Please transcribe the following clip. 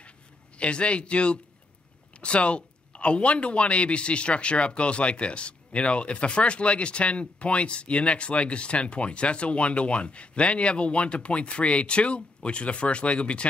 Is they do, so a 1-to-1 ABC structure up goes like this. You know, if the first leg is 10 points, your next leg is 10 points. That's a 1-to-1. Then you have a 1 to 0.382, which the first leg will be 10.